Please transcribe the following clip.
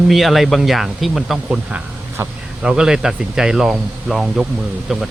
มีอะไรบางอย่างที่มันต้องค้นหา ครับ เราก็เลยตัดสินใจลองยกมือจนกระ